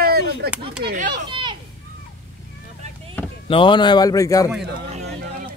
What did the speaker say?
No, no se vale practicar.